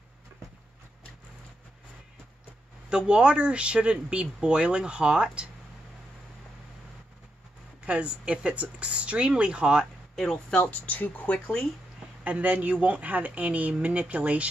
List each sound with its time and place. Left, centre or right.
2.9 s speech: right
7.8 s speech: right
10.1 s speech: centre
10.5 s speech: left
12.3 s speech: right